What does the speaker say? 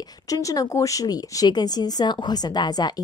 真正的故事里谁更心酸？我想大家应。